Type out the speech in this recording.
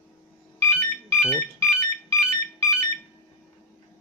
Rot.